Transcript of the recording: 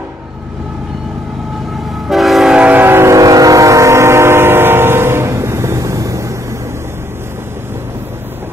(no speech)